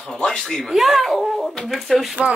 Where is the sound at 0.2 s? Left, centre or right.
Centre.